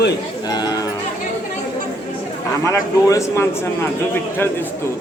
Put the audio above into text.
आम्हाला डोळस माणसांना जो विठ्ठल दिसतो.